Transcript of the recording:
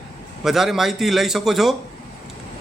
વધારે માહિતી લઈ શકો છો.